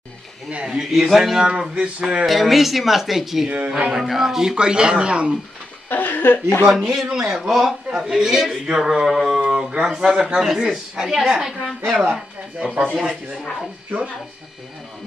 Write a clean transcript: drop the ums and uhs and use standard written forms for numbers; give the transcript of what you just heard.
Is any one of these? Εμείς είμαστε εκεί. Oh my gosh. Η οικογένειά μου. Οι γονείς μου, εγώ, αυτοί. Your grandfather have this? Yes, my grandfather Έλα. had this. Ο παππούς. Ποιος;